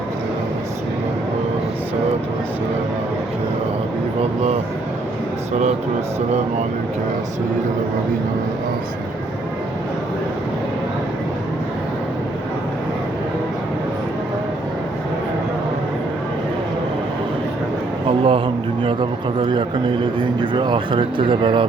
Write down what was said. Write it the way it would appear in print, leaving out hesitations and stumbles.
Resulallah, salatu vesselamu aleyke ya Habiballah, salatu vesselamu aleyke ya seyyidel evveline vel ahirin. Allah'ım dünyada bu kadar yakın eylediğin gibi ahirette de beraber.